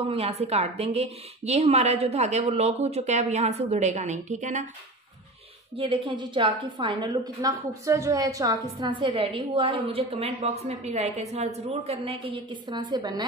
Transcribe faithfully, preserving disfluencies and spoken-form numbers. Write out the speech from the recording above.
हम यहाँ से काट देंगे। ये हमारा जो धागा है वो लॉक हो चुका है, अब यहाँ से उधड़ेगा नहीं, ठीक है ना। ये देखें जी चाक की फाइनल लुक, कितना खूबसूरत जो है चाक इस तरह से रेडी हुआ है। और मुझे कमेंट बॉक्स में अपनी राय का इजहार ज़रूर करना है कि ये किस तरह से बना है।